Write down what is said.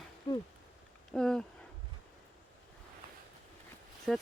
เออ